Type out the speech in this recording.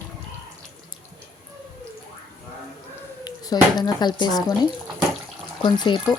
So ఈ విధంగా కలిపేసుకొని కొంతసేపు.